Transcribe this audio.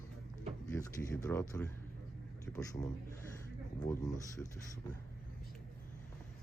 Є такі гідратори, типу, що можна воду носити з собою.